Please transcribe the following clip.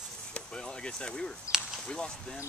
But like I said, we lost them.